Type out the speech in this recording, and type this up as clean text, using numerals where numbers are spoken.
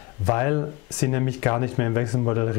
Weil sie nämlich gar nicht mehr im Wechselmodell